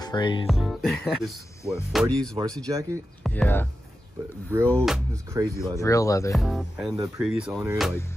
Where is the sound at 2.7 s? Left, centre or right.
Centre.